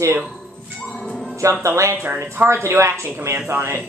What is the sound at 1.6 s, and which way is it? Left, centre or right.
Speech, right.